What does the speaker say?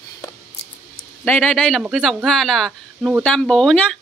Đây là một cái dòng ga là nù tam bố nhá.